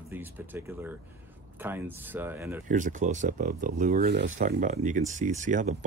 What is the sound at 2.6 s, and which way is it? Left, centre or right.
Speech, right.